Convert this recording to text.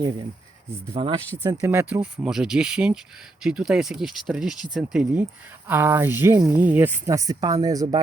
Nie wiem, z 12 cm, może 10, czyli tutaj jest jakieś 40 centyli, a ziemi jest nasypane, zobaczcie.